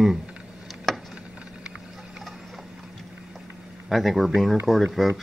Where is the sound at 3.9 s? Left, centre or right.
Centre.